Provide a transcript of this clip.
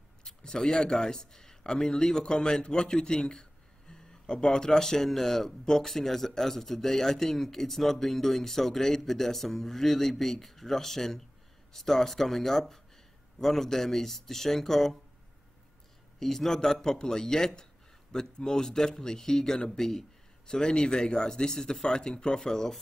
So yeah, guys, I mean, leave a comment what you think about Russian boxing as of today. I think it's not been doing so great, but there are some really big Russian stars coming up. One of them is Tishchenko. He's not that popular yet, but most definitely he gonna be. So anyway, guys, this is the fighting profile of